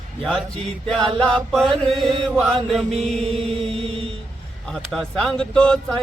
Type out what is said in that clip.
याची त्याला परवान मी आता सांगतो.